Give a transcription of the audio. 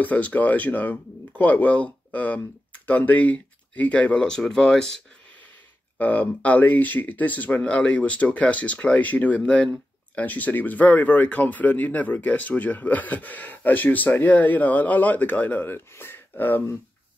Those guys, you know, quite well. Dundee, he gave her lots of advice. Ali, this is when Ali was still Cassius Clay. She knew him then. And she said he was very, very confident. You'd never have guessed, would you? As she was saying, yeah, you know, I like the guy. You know.